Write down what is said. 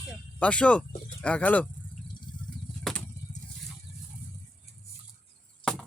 500। হ্যাঁ, খেলো।